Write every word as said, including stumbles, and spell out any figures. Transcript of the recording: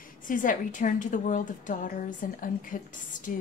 Suzette returned to the world of daughters and uncooked stew.